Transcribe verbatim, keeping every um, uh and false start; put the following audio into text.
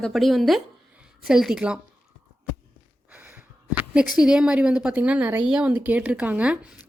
வந்து செலுத்திக்கலாம். நெக்ஸ்ட் இதே மாதிரி வந்து பார்த்திங்கன்னா நிறையா வந்து கேட்டிருக்காங்க.